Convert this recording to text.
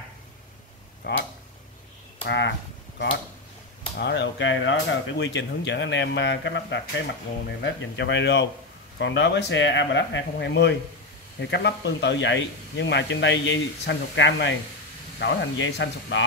Có. Có. Đó là ok, đó là cái quy trình hướng dẫn anh em cách lắp đặt cái mạch nguồn đèn led dành cho Vario. Còn đối với xe Air Blade 2020 thì cách lắp tương tự vậy, nhưng mà trên đây dây xanh sọc cam này đổi thành dây xanh sọc đỏ.